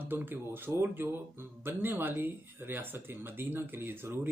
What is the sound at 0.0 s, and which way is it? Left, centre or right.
Speech, right.